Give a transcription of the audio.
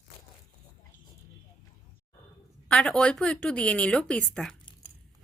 আর অল্প একটু দিয়ে নিল পিস্তা।